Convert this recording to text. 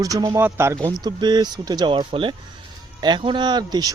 সূর্যমামা তার গন্তব্যে ছুটে যাওয়ার ফলে এখন আর দেশ।